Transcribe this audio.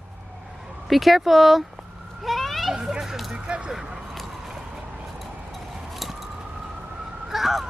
Be careful. Hey.